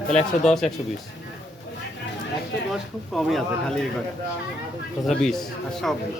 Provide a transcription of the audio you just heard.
তাহলে 110, 120। 110 খুব কমই আছে, খালি এই কয়টা। তাছাড়া 20। আর সব 20।